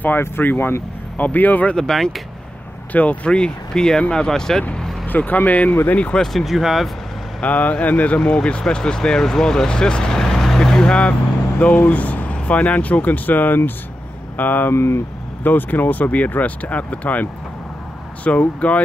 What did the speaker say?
531. I'll be over at the bank till 3 p.m. as I said. So come in with any questions you have, and there's a mortgage specialist there as well to assist. If you have those financial concerns, those can also be addressed at the time. So guys,